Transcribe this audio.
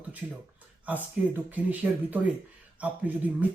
ছিল। আজকে দক্ষিণ এশিয়ার ভিতরে আপনি যদি